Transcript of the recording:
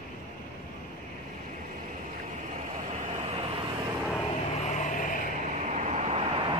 (no speech)